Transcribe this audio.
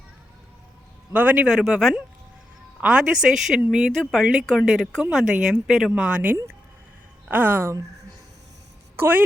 பவனி வருபவன் ஆதிசேஷன் மீது பள்ளி கொண்டிருக்கும் அந்த எம்பெருமானின் கோயில்.